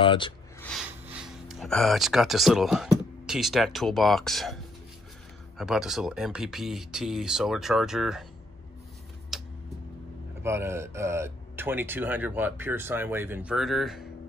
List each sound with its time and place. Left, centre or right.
0.0 s speech: centre
0.6 s speech: centre
5.6 s speech: centre
9.3 s tick-tock: centre
10.4 s speech: centre